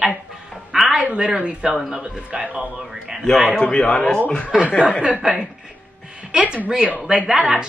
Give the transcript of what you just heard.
I literally fell in love with this guy all over again. Yo, to be honest, like, it's real. Like that.